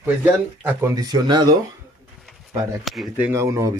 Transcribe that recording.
Pues ya han acondicionado para que tenga uno.